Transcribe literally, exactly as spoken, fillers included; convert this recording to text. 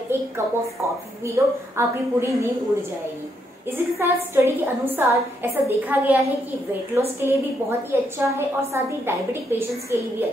एक cup of coffee P low, आपकी पूरी नींद उड़ जाएगी। इसी के साथ स्टडी के अनुसार ऐसा देखा गया है कि वेट लॉस के लिए भी बहुत ही अच्छा है और साथ ही डायबिटिक पेशेंट्स के लिए भी।